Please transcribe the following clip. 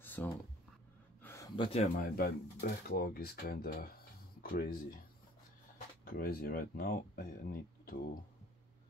So, but yeah, my backlog is kinda crazy, crazy right now. I need to.